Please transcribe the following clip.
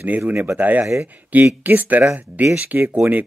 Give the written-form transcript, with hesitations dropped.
नेहरू ने बताया है कि किस तरह देश के कोने।